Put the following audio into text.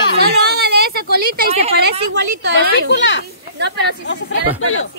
Solo hágale esa colita y se parece igualito a él. No, pero si se tuyo.